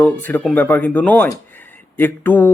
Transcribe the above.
সেরকম ব্যাপার কিন্তু নয়। একটু।